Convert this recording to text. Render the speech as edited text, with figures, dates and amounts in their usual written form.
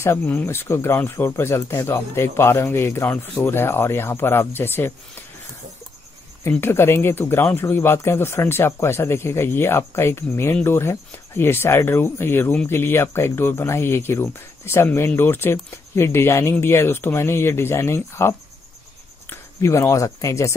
अब इसको ground floor पर चलते हैं तो आप देख पा रहे होंगे ये ग्राउंड फ्लोर है। और यहाँ पर आप जैसे इंटर करेंगे तो ग्राउंड फ्लोर की बात करें तो फ्रंट से आपको ऐसा दिखेगा। ये आपका एक मेन डोर है, ये साइड रूम, ये रूम के लिए आपका एक डोर बना है, ये एक ही रूम। जैसे आप मेन डोर से ये डिजाइनिंग दिया है दोस्तों मैंने, ये डिजाइनिंग आप भी बनवा सकते हैं। जैसे।